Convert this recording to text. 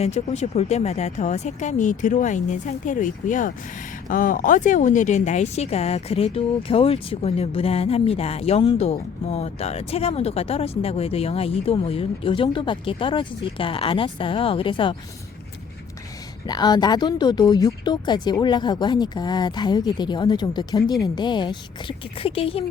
조금씩 볼 때마다 더 색감이 들어와 있는 상태로 있고요. 어제 오늘은 날씨가 그래도 겨울치고는 무난합니다. 0도, 뭐 체감 온도가 떨어진다고 해도 영하 2도 뭐 요 정도밖에 떨어지지가 않았어요. 그래서 낮 온도도 6도까지 올라가고 하니까 다육이들이 어느 정도 견디는데 그렇게 크게